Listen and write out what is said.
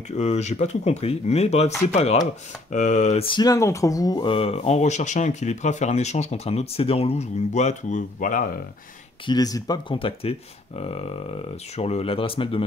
J'ai pas tout compris, mais bref, c'est pas grave. Si l'un d'entre vous en recherche un et qu'il est prêt à faire un échange contre un autre CD en loose ou une boîte, ou voilà, qu'il n'hésite pas à me contacter sur l'adresse mail de ma